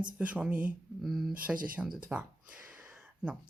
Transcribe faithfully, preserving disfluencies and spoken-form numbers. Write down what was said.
Wyszło mi sześćdziesiąt dwa. No.